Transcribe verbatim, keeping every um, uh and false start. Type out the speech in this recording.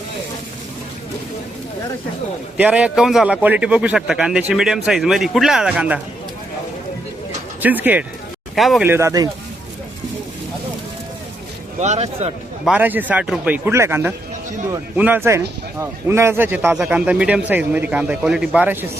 तेरा एक्कावन्न झाला. क्वालिटी बघू शकता कांद्याची, मीडियम साईज मध्ये. कुठला दादा कांदा? चिंचखेड. काय बघले हो दादा हे? बाराशे साठ. बाराशे साठ रुपये. कुठला आहे कांदा? उन्हाळाचा आहे ना? उन्हाळ्याचाच आहे. ताजा कांदा, मीडियम साईज मध्ये कांदा आहे. क्वालिटी बाराशे.